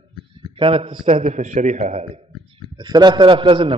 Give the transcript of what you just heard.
كانت تستهدف الشريحة هذه. ال3000 لازلنا.